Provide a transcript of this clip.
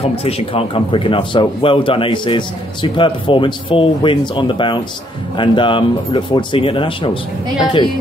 Competition can't come quick enough. So well done, Aces. Superb performance, 4 wins on the bounce, and look forward to seeing you at the Nationals. Thank you.